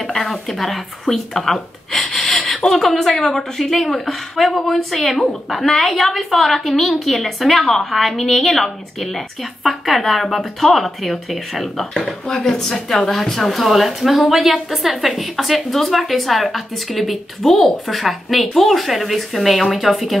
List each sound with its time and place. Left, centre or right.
0.0 s a woman's voice: centre